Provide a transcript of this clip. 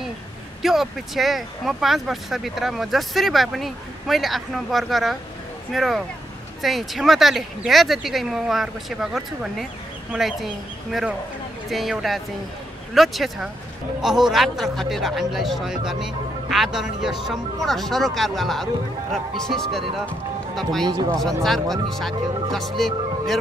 त्यो अपेक्षा म 5 वर्षभित्र म जसरी भए पनि मैले आफ्नो वर्ग र मेरो चाहिँ क्षमताले भ्याए जतिकै म उहाँहरूको सेवा गर्छु भन्ने मलाई चाहिँ मेरो चाहिँ एउटा चाहिँ लक्ष्य छ। अहोरात्र खटेर हामीलाई सहयोग गर्ने आदरणीय सम्पूर्ण सरोकारवालाहरू र विशेष गरेर तपाईँ सञ्चारकर्मी साथीहरू जसले मेरो।